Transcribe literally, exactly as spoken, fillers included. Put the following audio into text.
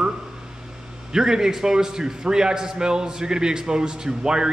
You're gonna be exposed to three axis mills, you're gonna be exposed to wire.